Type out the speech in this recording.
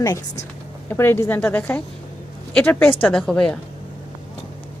Next, এরপরে এই ডিজাইনটা দেখাই। এটার পেজটা দেখো ভাইয়া।